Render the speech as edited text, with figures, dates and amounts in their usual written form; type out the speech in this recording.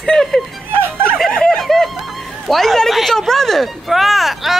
Why you got to get your brother? Bruh,